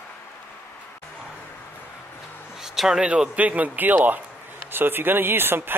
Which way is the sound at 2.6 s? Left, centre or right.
Centre.